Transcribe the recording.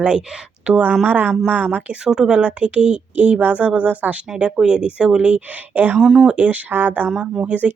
তো আমার আম্মা আমাকে ছোটবেলা থেকেই এই বাজা বাজা চাশনিটা কইরে দিছে বলেই এখনও এর স্বাদ আমার মুখে যে।